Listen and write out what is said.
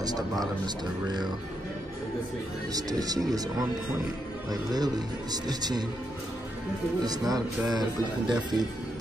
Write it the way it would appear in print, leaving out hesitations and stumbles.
That's the bottom is the real. The stitching is on point. Like literally, the stitching is not bad, but you can definitely